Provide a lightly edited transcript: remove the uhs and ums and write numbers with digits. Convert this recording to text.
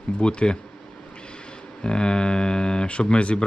Бути, щоб ми зібрали.